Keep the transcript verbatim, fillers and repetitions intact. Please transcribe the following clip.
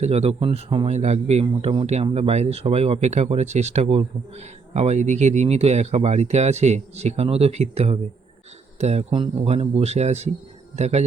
যতক্ষণ সময় লাগবে মোটামুটি আমরা বাইরে সবাই অপেক্ষা করার চেষ্টা করব। আবার এদিকে রিমি তো একা বাড়িতে আছে, সেখানেও তো ফিরতে হবে। তা এখন ওখানে বসে আছি, দেখা।